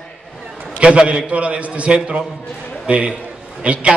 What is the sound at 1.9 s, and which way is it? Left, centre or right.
Speech, right.